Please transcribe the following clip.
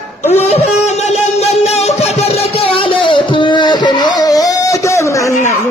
ውሃ መለመን ነው ከደረቀው አለት። እኔ ገብናና።